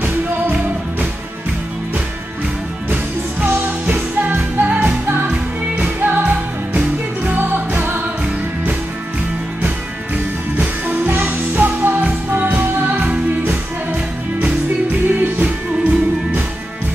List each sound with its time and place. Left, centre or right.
3.4 s music: right
5.9 s music: right
11.1 s music: right
15.0 s music: right